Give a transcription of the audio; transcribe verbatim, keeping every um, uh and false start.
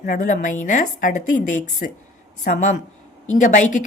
நடுவில் மைனஸ், அடுத்து இந்த எக்ஸு சமம். இங்கே பைக்கு.